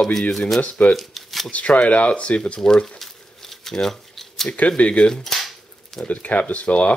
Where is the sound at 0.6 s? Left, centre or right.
Left.